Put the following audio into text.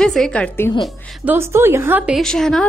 से करती हूँ। दोस्तों, यहाँ पे शहनाज।